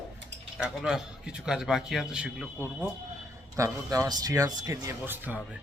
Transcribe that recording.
এখনও কিছু কাজ বাকি আছে, সেগুলো করব। তার মধ্যে আমার শ্রিয়াংশকে নিয়ে বসতে হবে।